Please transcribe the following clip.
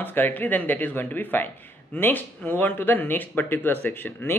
Correctly, then that is going to be fine. Next, move on to the next particular section.